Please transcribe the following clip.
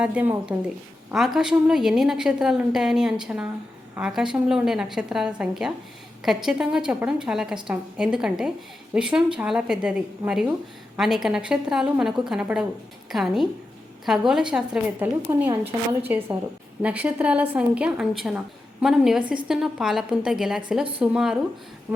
సాధ్యమవుతుంది. ఆకాశంలో ఎన్ని నక్షత్రాలు ఉంటాయని అంచనా? ఆకాశంలో ఉండే నక్షత్రాల సంఖ్య ఖచ్చితంగా చెప్పడం చాలా కష్టం. ఎందుకంటే విశ్వం చాలా పెద్దది మరియు అనేక నక్షత్రాలు మనకు కనపడవు. కానీ ఖగోళ శాస్త్రవేత్తలు కొన్ని అంచనాలు చేశారు. నక్షత్రాల సంఖ్య అంచనా. మనం నివసిస్తున్న పాలపుంత గెలాక్సీలో సుమారు